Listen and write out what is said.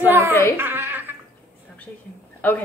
Okay. Stop shaking. Okay.